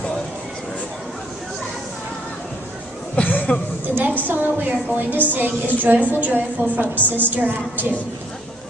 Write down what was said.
The next song we are going to sing is Joyful, Joyful from Sister Act 2.